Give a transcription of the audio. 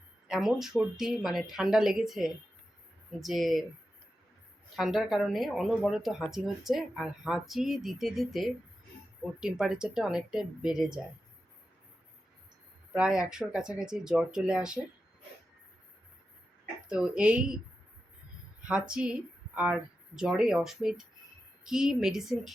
এমন সর্দি মানে ঠান্ডা লেগেছে যে ঠান্ডার কারণে অনবরত হাঁচি হচ্ছে, আর হাঁচি দিতে দিতে ওর টেম্পারেচারটা অনেকটাই বেড়ে যায়, প্রায় 100-র কাছাকাছি জ্বর চলে আসে। তো এই হাঁচি আর জ্বরে অস্মিত কী মেডিসিন।